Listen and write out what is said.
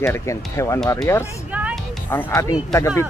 Jerican Taiwan Warriors, ang ating taga.